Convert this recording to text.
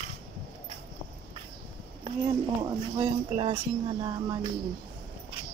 Ayan, oh, ano kayang klaseng halaman yun?